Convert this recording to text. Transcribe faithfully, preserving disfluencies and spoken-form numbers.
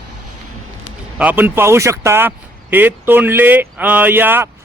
आपण पाहू शकता, हे तोंडले अ, या.